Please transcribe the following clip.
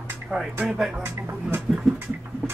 All right, bring it back.